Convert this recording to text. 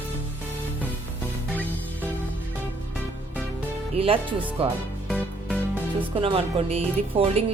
ఇలా చూసుకోవాలి. చూసుకున్నాం అనుకోండి, ఇది ఫోల్డింగ్.